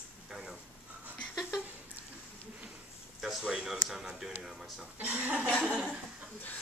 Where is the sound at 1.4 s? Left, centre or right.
Centre.